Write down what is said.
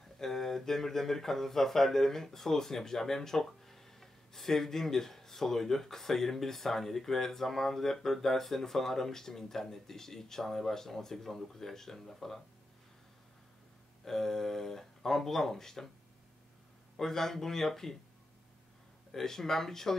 Demir Demirkan'ın Zaferlerimin solosunu yapacağım. Benim çok sevdiğim bir soloydu. Kısa 21 saniyelik ve zamanında da hep böyle derslerini falan aramıştım internette. İşte ilk çalmaya başladım 18-19 yaşlarında falan. Ama bulamamıştım. O yüzden bunu yapayım. Şimdi ben bir çalayım.